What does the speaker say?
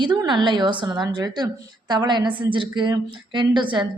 இதுவும் நல்ல யோசனை தான் சொல்லிட்டு தவளை என்ன செஞ்சுருக்கு, ரெண்டும் சேர்ந்து.